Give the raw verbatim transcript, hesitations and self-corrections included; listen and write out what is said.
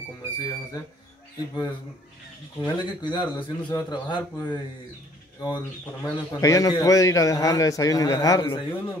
Como decía José, y pues con él hay que cuidarlo, si uno se va a trabajar, pues, o por lo menos cuando ella no puede ir a dejarle desayuno y dejarlo. Desayuno.